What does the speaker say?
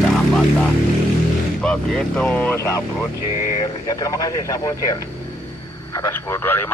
Hambatan. Begitu Saplucir. Ya terima kasih Saplucir. Atas 1025.